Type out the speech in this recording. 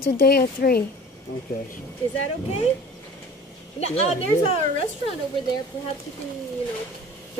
Today at 3. Okay. Is that okay? Now, there's a restaurant over there. Perhaps you can.